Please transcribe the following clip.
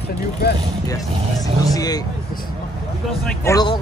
It's a new bed. Yes, new C8. Goes like Oh, look.